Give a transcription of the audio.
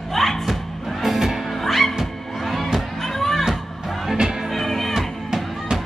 What? What? I don't wanna. Say it again.